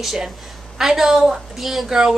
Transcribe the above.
I know being a girl,